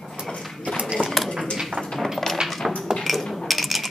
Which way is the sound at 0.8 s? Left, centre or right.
Right.